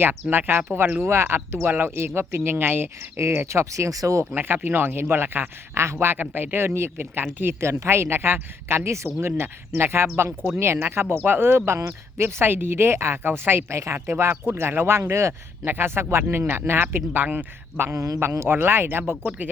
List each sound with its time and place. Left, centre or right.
0.0 s speech: right
1.0 s speech: right
3.4 s speech: right
4.4 s speech: right
13.7 s speech: right
17.9 s speech: right
18.2 s speech: right